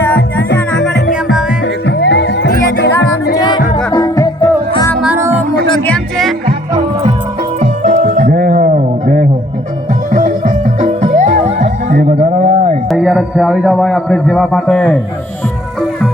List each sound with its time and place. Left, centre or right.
0.7 s music: left
3.3 s music: centre
4.9 s music: centre
7.6 s music: right
12.9 s a man's voice: centre